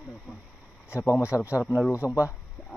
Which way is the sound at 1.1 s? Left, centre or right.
Left.